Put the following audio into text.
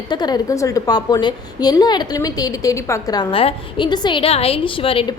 ரத்தக்கரை இருக்குன்னு சொல்லிட்டு பார்ப்போன்னு எல்லா இடத்துலையுமே தேடி தேடி பார்க்குறாங்க. இந்த சைடு ஐலி சிவா ரெண்டு.